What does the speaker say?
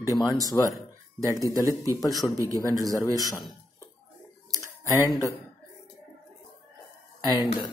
Demands were that the Dalit people should be given reservation and